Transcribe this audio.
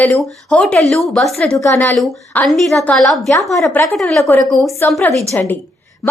హోటళ్లు, వస్త్ర దుకాణాలు, అన్ని రకాల వ్యాపార ప్రకటనల కొరకు సంప్రదించండి.